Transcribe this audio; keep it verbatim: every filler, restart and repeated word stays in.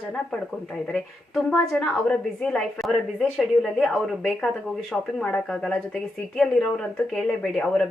ಜನ ಪಡ್ಕೊತಾ ಇದ್ದಾರೆ. ತುಂಬಾ ಜನ ಅವರ ಬ್ಯುಸಿ ಲೈಫ್, ಅವರ ಬ್ಯುಸಿ ಶೆಡ್ಯೂಲ್ ಅಲ್ಲಿ ಅವರು ಬೇಕಾದಾಗ ಹೋಗಿ ಶಾಪಿಂಗ್ ಮಾಡೋಕ್ಕಾಗಲ್ಲ. ಜೊತೆಗೆ ಸಿಟಿಯಲ್ಲಿ ಇರೋರಂತೂ ಕೇಳಲೇಬೇಡಿ, ಅವರ.